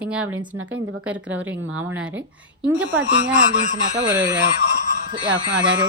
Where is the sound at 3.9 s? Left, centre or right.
Centre.